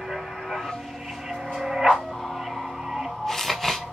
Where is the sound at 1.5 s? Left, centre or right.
Centre.